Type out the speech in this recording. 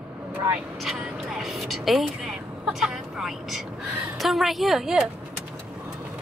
Right. Turn left. Eh? Then turn right. Turn right here, here.